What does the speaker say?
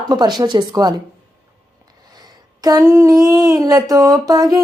ఆత్మపరిశీలన చేసుకోవాలి. కన్నీళ్లతో.